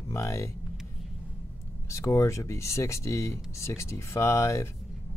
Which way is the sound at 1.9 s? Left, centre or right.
Left.